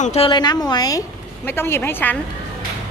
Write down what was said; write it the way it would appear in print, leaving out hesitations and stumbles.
ของเธอเลยนะหมวย ไม่ต้องหยิบให้ฉัน